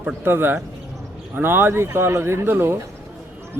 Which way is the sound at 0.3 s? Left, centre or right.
Right.